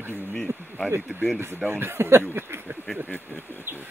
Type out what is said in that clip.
Me and it bends down for you.